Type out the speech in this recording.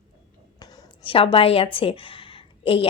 সবাই আছে। এই।